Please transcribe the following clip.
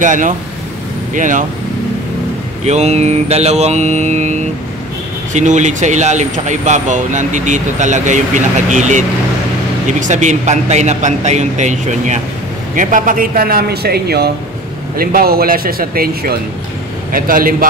No? Yan, no? Yung dalawang sinulid sa ilalim tsaka ibabaw, nandito talaga yung pinakagilid. Ibig sabihin, pantay na pantay yung tension niya. Ngayon, papakita namin sa inyo, halimbawa wala siya sa tension. Ito halimbawa,